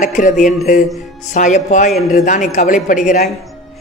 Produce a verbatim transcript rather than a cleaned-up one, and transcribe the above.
நடக்கிறது என்று சாயப்பா என்று தானே கவலைப்படுகிறாய்.